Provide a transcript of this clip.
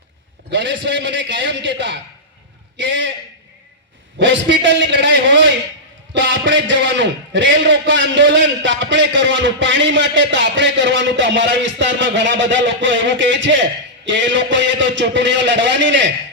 ગણેશભાઈ મને કાયમ કહેતા કે હોસ્પિટલની લડાઈ હોય તો આપણે જ જવાનું, રેલ રોકો આંદોલન તો આપણે કરવાનું, પાણી માટે તો આપણે કરવાનું. તો અમારા વિસ્તારમાં ઘણા બધા લોકો એવું કહે છે કે એ લોકોએ તો ચૂંટણીઓ લડવાની ને.